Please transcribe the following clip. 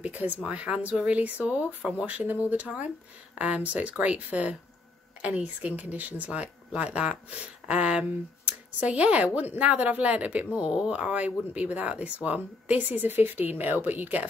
Because my hands were really sore from washing them all the time. So it's great for any skin conditions like that. So yeah, now that I've learned a bit more, I wouldn't be without this one. This is a 15ml, but you'd get a